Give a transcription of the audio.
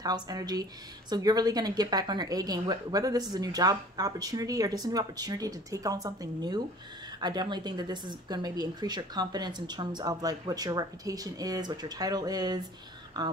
House energy. So you're really going to get back on your A game, whether this is a new job opportunity or just a new opportunity to take on something new. I definitely think that this is going to maybe increase your confidence in terms of like what your reputation is, what your title is,